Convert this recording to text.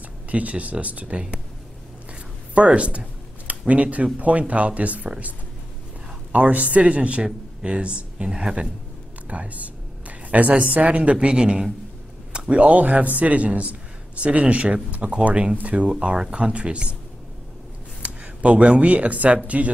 Teaches us today. First, we need to point out this first. Our citizenship is in heaven, guys. As I said in the beginning, we all have citizenship according to our countries. But when we accept Jesus